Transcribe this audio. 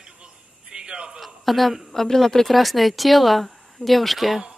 Она обрела прекрасное тело девушки.